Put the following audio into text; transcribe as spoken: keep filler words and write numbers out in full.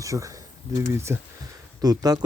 Дивіться, тут також.